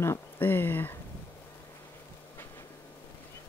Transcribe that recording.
Up there.